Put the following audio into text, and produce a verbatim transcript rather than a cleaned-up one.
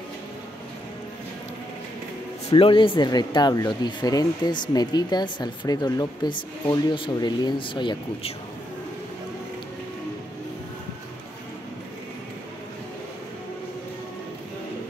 Flores de retablo, diferentes medidas, Alfredo López, óleo sobre lienzo, Ayacucho.